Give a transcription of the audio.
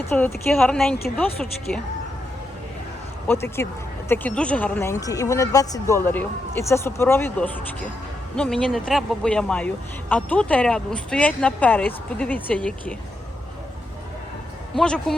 Такі гарненькі досочки. Отакі такі дуже гарненькі, і вони 20 доларів. І це суперові досочки. Ну, мені не треба, бо я маю. А тут рядом стоять на перець, подивіться, які. Може, кому.